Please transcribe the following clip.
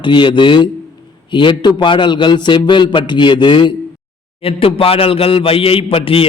பற்றியது. 8 பாடல்கள் செவ்வேல் பற்றியது. 8 பாடல்கள் வையை பற்றிய.